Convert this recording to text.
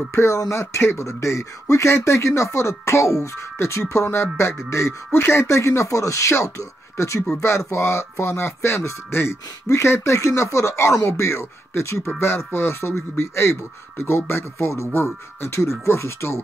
Prepared on our table today. We can't thank you enough for the clothes that you put on our back today. We can't thank you enough for the shelter that you provided for our families today. We can't thank you enough for the automobile that you provided for us so we can be able to go back and forth to work and to the grocery store.